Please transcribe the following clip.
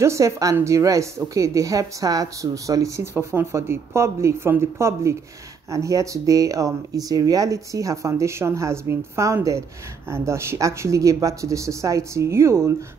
Joseph and the rest, okay, they helped her to solicit for fund for the public, from the public. And here today is a reality. Her foundation has been founded, and she actually gave back to the society. Yul.